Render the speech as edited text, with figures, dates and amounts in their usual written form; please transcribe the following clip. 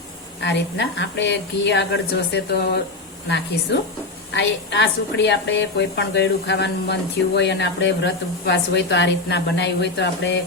આ રીતના આપણે ઘી આગળ જોશે તો નાખીશું. આ સુખડી આપણે કોઈ પણ ગળ્યું ખાવાનું મન થયું હોય અને આપણે વ્રત ઉપવાસ હોય તો આ રીતના બનાવી હોય તો આપણે.